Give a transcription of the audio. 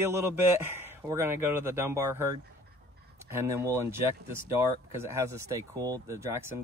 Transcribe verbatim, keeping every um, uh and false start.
A little bit, we're gonna go to the Dunbar herd and then we'll inject this dart because it has to stay cool, the Draxxin.